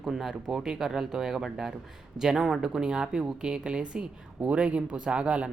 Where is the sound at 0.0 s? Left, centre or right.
Centre.